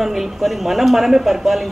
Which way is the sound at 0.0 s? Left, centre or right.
Centre.